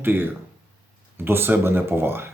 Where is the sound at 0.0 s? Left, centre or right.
Right.